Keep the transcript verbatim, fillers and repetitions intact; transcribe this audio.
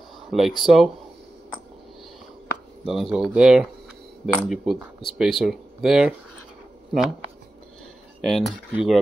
like so. The lens go there, then you put the spacer there, you know, and you grab.